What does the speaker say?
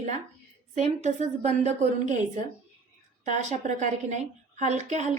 Same तसंच बंद करून घ्यायचं. तर अशा प्रकारे की नाही हलक्या हलक्या.